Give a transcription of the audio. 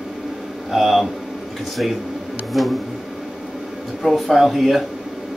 You can see the profile here.